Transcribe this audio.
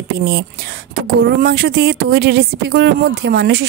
নিয়ে। তো গরুর মাংস দিয়ে তৈরি রেসিপিগুলোর মধ্যে মানুষের